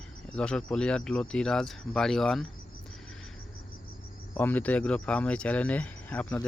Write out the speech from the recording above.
যশোর পলিয়ার লতিরাজ বাড়ি ওয়ান অমৃত agro farm এই চ্যানেলে আপনাদের।